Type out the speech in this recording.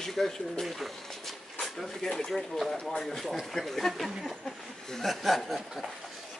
You go through the rear door. Don't forget to drink all that while you're flying.